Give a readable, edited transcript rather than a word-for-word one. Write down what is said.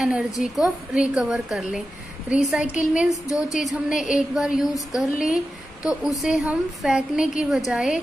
Energy को recover कर लें। रिसाइकिल मीन्स जो चीज़ हमने एक बार यूज़ कर ली तो उसे हम फेंकने की बजाय।